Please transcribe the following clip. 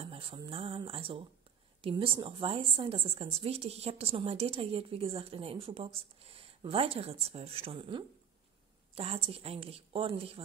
Einmal vom Nahen, also die müssen auch weiß sein, das ist ganz wichtig. Ich habe das nochmal detailliert, wie gesagt, in der Infobox. Weitere 12 Stunden, da hat sich eigentlich ordentlich was.